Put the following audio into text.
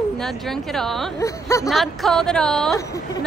Not drunk at all. Not cold at all.